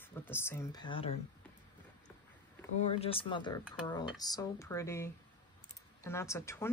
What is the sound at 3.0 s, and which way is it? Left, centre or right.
Speech, left.